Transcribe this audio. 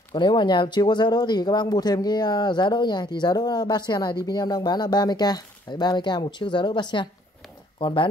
Còn nếu mà nhà chưa có giá đỡ thì các bác mua thêm cái giá đỡ này, thì giá đỡ bát sen này thì bên em đang bán là 30k. Đấy, 30k một chiếc giá đỡ bát sen. Còn bán.